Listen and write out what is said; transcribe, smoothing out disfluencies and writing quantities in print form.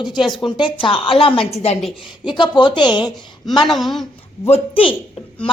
చేసుకుంటే చాలా మంచిదండి. ఇకపోతే మనం ఒత్తి.